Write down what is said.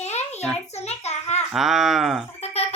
2 0 ಕಹ. ಹಾಂ.